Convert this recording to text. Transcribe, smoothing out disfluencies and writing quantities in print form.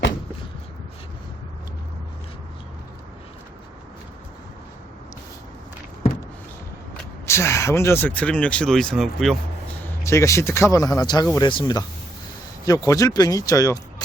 자, 운전석 트림 역시도 이상 없고요. 저희가 시트 커버는 하나 작업을 했습니다. 이 고질병이 있죠. 요.